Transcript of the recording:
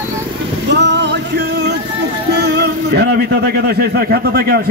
Yana bitta taka tashlaysizlar, katta taka.